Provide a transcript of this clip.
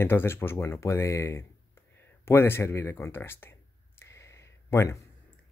Entonces, pues bueno, puede servir de contraste. Bueno.